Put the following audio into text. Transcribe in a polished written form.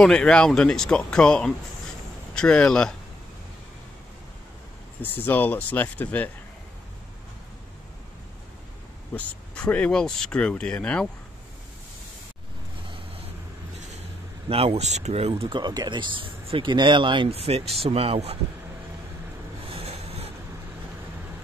It round and it's got caught on trailer. This is all that's left of it. We're pretty well screwed here now. Now we're screwed. We've got to get this frigging airline fixed somehow.